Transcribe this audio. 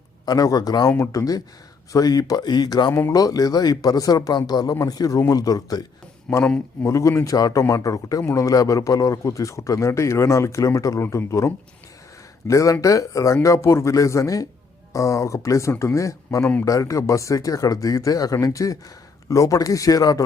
అనే ఒక గ్రామం ఉంటుంది. సో ఈ గ్రామంలో లేదా ఈ పరిసర ప్రాంతాల్లో మనకి రూములు దొరుకుతాయి. మనం ములుగు నుంచి ఆటో మాట్లాడుకుంటే 350 రూపాయల వరకు తీసుకుంటుంది. ఎందుకంటే 24 కిలోమీటర్లు ఉంటుంది దూరం. లేదంటే రంగాపూర్ విలేజ్ అని ఒక ప్లేస్ ఉంటుంది. మనం డైరెక్ట్గా బస్సు ఎక్కి అక్కడ దిగితే అక్కడ నుంచి లోపలికి షేర్ ఆటో.